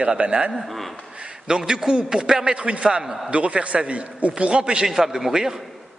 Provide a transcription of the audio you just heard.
Rabanan. Donc du coup, pour permettre une femme de refaire sa vie ou pour empêcher une femme de mourir,